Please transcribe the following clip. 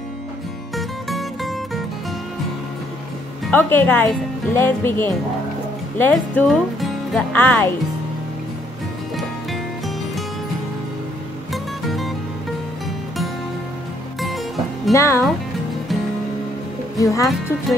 Okay guys, let's begin. Let's do the eyes. Now you have to trace.